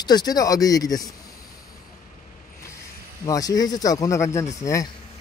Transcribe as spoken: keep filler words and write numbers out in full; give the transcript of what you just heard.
としての阿久比駅です。まあ周辺施設はこんな感じなんですね。